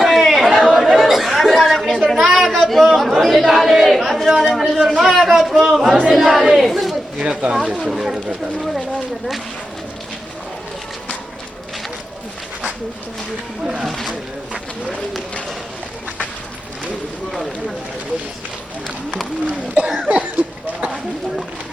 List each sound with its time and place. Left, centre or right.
0.0 s chatter: centre
2.3 s a sound: centre
2.6 s chatter: centre
4.4 s a sound: centre
5.3 s a man's voice: centre
6.1 s speech: centre
6.5 s battle cry: centre
7.2 s speech: right
7.9 s speech: centre
8.5 s speech: centre
13.8 s speech: centre
19.5 s speech: right
20.1 s speech: right